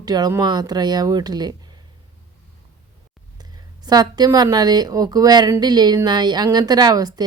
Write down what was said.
കുട്ടികളും മാത്രമായി ആ വീട്ടിൽ. സത്യം പറഞ്ഞാൽ ഓക്ക് വരണ്ടില്ലേരുന്നായി അങ്ങനത്തെ ഒരവസ്ഥ.